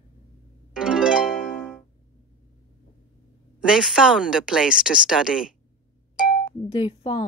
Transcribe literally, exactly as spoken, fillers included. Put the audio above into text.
They found a place to study. They found.